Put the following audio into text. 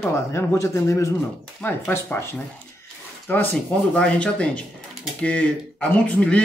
Pra lá, já não vou te atender mesmo não. Mas faz parte, né? Então assim, quando dá a gente atende. Porque há muitos me ligam.